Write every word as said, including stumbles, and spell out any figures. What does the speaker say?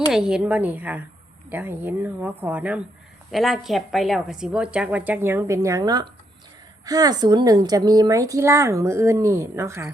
นี่ให้เห็นบ่นี่ค่ะ เดี๋ยวให้เห็นหัวขอนำเวลาแคปไปแล้วก็สิบ่จักว่าจักหยังเป็นหยังเนาะ ห้าศูนย์หนึ่ง จะมีไหมที่ล่างมืออื่นนี่เนาะค่ะ